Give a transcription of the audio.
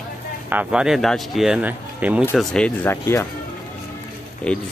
A variedade que é, né? Tem muitas redes aqui, ó. Redes.